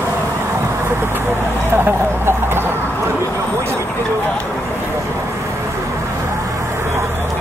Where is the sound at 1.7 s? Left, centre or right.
Right.